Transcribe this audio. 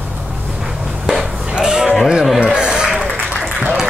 Swing and a miss.